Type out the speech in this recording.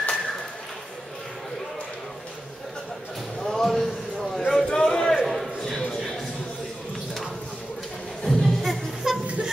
Oh, this is hilarious. Yo, Tony!